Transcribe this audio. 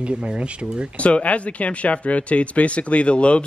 Get my wrench to work. So as the camshaft rotates, basically the lobes